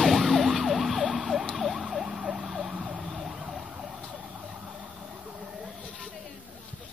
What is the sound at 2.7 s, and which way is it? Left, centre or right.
Emergency vehicle, centre.